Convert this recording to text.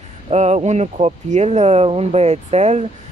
Un copil, un băiețel.